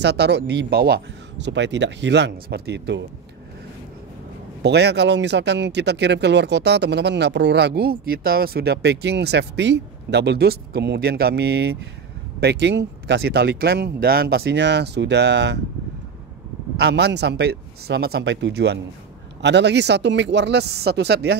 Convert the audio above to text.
Taruh di bawah supaya tidak hilang seperti itu. Pokoknya kalau misalkan kita kirim ke luar kota, teman-teman nggak perlu ragu, kita sudah packing safety, double dose, kemudian kami packing, kasih tali klem, dan pastinya sudah aman sampai selamat sampai tujuan. Ada lagi satu mic wireless satu set ya.